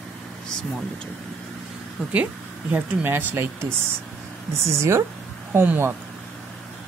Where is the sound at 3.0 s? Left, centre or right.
Right.